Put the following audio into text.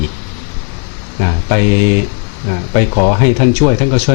นะไปขอให้ท่านช่วยท่านก็ช่วย